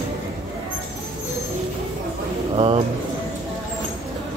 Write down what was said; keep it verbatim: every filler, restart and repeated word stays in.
Um.